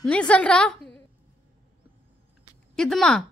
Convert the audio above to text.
நீ சொல்றா கிதுமா.